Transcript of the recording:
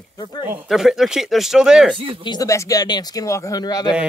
They're still there. He's the best goddamn skinwalker hunter I've ever